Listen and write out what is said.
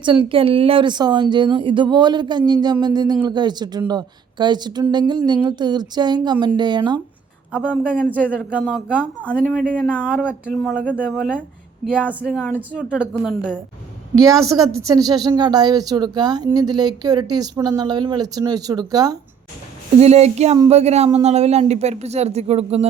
കിച്ചണിലേക്ക് എല്ലാവരും സ്വാഗതം ചെയ്യുന്നു. ഇതുപോലൊരു കഞ്ഞിയും ചമ്മന്തി നിങ്ങൾ കഴിച്ചിട്ടുണ്ടോ? കഴിച്ചിട്ടുണ്ടെങ്കിൽ നിങ്ങൾ തീർച്ചയായും കമൻറ്റ് ചെയ്യണം. അപ്പോൾ നമുക്ക് എങ്ങനെ ചെയ്തെടുക്കാൻ നോക്കാം. അതിനുവേണ്ടി ഞാൻ 6 വറ്റൽമുളക് ഇതേപോലെ ഗ്യാസിൽ കാണിച്ച് ചുട്ടെടുക്കുന്നുണ്ട്. ഗ്യാസ് കത്തിച്ചതിന് ശേഷം കടായി വെച്ച് കൊടുക്കുക. ഇനി ഇതിലേക്ക് 1 ടീസ്പൂൺ എന്ന അളവിൽ വെളിച്ചെണ്ണ ഒഴിച്ച് കൊടുക്കുക. ഇതിലേക്ക് 50 ഗ്രാം എന്ന അളവിൽ അണ്ടിപ്പരിപ്പ് ചേർത്തി കൊടുക്കുന്നു.